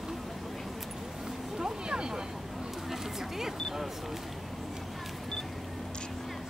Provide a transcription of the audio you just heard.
Zu dir?